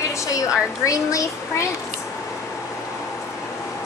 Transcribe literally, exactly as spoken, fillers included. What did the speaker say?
Here to show you our green leaf print.